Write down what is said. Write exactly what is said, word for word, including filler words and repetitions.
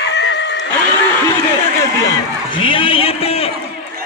और सीधे कर दिया। जी हाँ, ये तो।